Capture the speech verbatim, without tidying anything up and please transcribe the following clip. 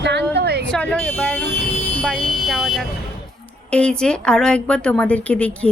চলো এবার বাড়ি যাওয়া যাক। এই যে আরও একবার তোমাদেরকে দেখিয়ে।